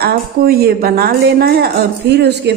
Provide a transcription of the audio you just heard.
आपको ये बना लेना है और फिर उसके